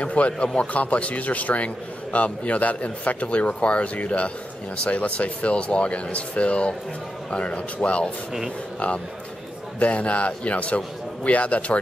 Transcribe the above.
Input a more complex user string, that effectively requires you to, say, let's say Phil's login is Phil, I don't know, 12. Then, so we add that to our